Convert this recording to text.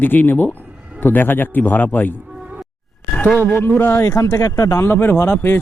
দিকেই নেব। তো দেখা যাক কি ভাড়া পাই। তো বন্ধুরা, এখান থেকে একটা ডানলপের ভাড়া পেয়েছি।